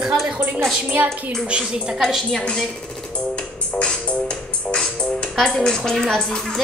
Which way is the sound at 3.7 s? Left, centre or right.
Centre.